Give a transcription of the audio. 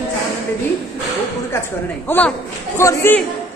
Baby, ও কোনো কাজ করে নাই। ওমা, করছি।